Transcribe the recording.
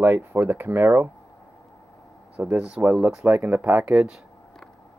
Light for the Camaro. So this is what it looks like in the package.